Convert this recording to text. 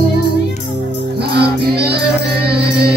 Happy birthday.